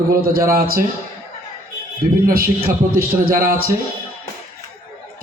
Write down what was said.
গুলোতে যারা আছে, বিভিন্ন শিক্ষা প্রতিষ্ঠানে যারা আছে।